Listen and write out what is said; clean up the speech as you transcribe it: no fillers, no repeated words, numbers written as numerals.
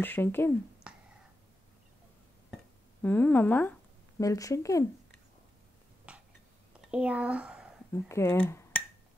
Trinken? Mama? Milk trinken? Ja. Okay.